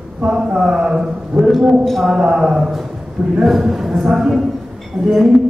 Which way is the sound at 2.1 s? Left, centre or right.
Centre.